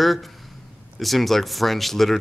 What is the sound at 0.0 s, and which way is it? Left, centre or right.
Speech, centre.